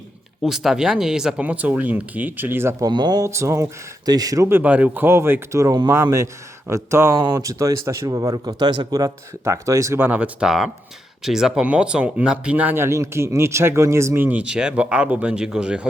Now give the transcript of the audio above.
Ustawianie jej za pomocą linki, czyli za pomocą tej śruby baryłkowej, którą mamy, to czy to jest ta śruba baryłkowa? To jest akurat, tak, to jest chyba nawet ta. Czyli za pomocą napinania linki niczego nie zmienicie, bo albo będzie gorzej.